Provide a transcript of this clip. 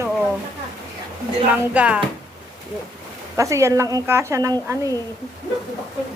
Oo. Mangga. Kasi yan lang ang kasya ng ano eh.